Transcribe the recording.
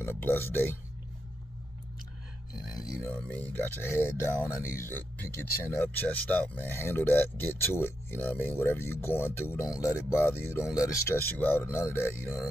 A blessed day. And you know what I mean? You got your head down. I need you to pick your chin up, chest out, man. Handle that. Get to it. You know what I mean? Whatever you're going through, don't let it bother you. Don't let it stress you out or none of that. You know what I